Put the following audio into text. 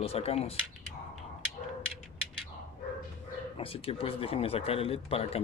Lo sacamos. Así que pues déjenme sacar el LED para cambiar.